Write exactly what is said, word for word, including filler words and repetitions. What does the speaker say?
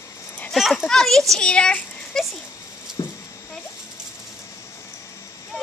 Oh, you cheater. Let's see. Ready?